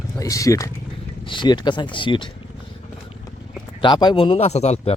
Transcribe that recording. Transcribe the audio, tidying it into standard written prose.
शेट शेट कसा आहे? शेट टाप आहे म्हणून असं चालतोय.